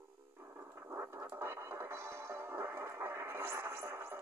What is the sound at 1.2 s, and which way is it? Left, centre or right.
Music, right.